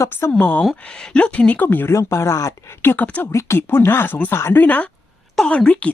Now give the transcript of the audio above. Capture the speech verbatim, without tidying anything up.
กับสมอง แล้วทีนี้ก็มีเรื่องประหลาด เกี่ยวกับเจ้าริกิผู้น่าสงสารด้วยนะ ตอนริกิ